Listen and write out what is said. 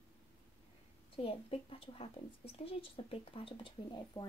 So yeah, the big battle happens. It's literally just a big battle between everyone.